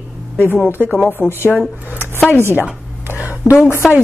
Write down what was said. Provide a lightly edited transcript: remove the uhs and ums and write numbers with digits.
Je vais vous montrer comment fonctionne FileZilla. Donc